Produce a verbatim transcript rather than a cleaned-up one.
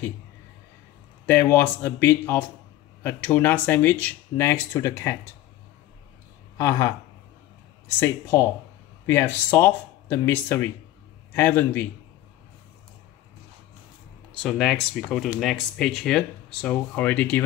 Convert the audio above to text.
There was a bit of a tuna sandwich next to the cat. "Aha," said Paul. "We have solved the mystery, haven't we?" So next, we go to the next page here. So already given.